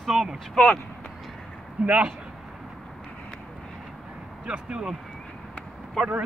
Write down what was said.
So much fun. Now, just do them for the